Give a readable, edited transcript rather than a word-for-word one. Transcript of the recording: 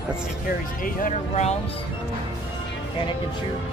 It carries 800 rounds, and it can shoot.